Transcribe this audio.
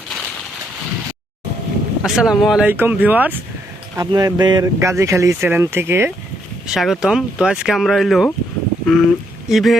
আসসালামু আলাইকুম ভিউয়ার্স, আপনাদের গাজীখালী চ্যানেল থেকে স্বাগতম। তো আজকে আমরা হইলো ইভে।